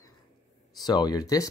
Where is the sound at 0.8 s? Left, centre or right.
Centre.